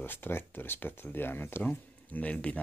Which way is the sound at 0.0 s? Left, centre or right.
Left.